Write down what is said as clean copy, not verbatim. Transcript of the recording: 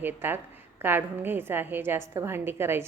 हे ताक काढून घ्यायचं आहे, जास्त भांडी करायची.